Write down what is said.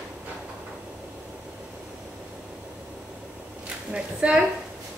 Like so.